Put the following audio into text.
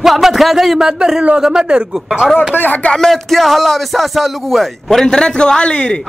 Wax badkaaga yimaad berri loogama dhergo. Aroo dayax gacmeedkii halaabay saasaa lagu waayey. War internetka waxaa la yidhi.